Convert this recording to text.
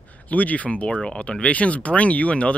Luigi from Boreal Outdoor Innovations bring you another